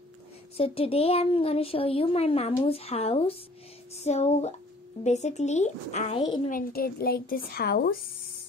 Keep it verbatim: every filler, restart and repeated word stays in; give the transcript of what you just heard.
So today I'm gonna show you my Mamu's house. So basically I invented like this house.